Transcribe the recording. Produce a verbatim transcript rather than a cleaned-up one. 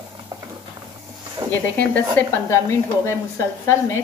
ये देखें दस से पंद्रह मिनट हो गए मुसलसल मैं।